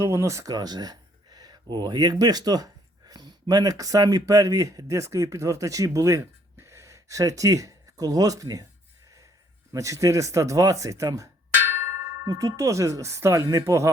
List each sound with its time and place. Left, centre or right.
0.0 s speech: right
0.5 s speech: right
9.7 s speech: right